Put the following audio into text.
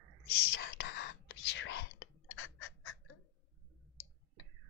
Shut up, Shred.